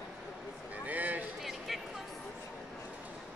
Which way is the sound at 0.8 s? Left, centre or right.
Right.